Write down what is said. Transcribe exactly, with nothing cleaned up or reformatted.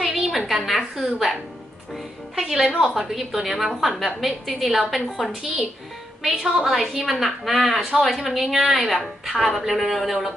นี่เหมือนกันนะ คือแบบ ถ้าคิดอะไรไม่ออกขวัญก็หยิบตัวเนี้ยมาเพราะขวัญแบบไม่จริงๆแล้วเป็นคนที่ไม่ชอบอะไรที่มันหนักหน้า ชอบอะไรที่มันง่าย ๆ แบบทาแบบเร็วๆๆๆแล้ว